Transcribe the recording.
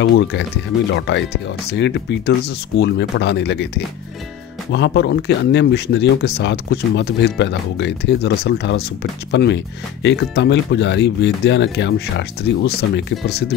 कहते हैं में लौट आए थे और Saint Peters school में पढ़ाने लगे थे। वहाँ पर उनके अन्य मिशनरियों के साथ कुछ मतभेद पैदा हो गए थे। दरअसल 1855 में एक तमिल पुजारी वैद्यानक्याम शास्त्री उस समय के प्रसिद्ध